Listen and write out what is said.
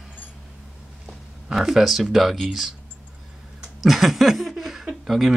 Our festive doggies. Don't give me.